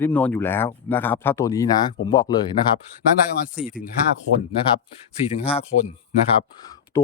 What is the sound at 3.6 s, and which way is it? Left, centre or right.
Speech, centre.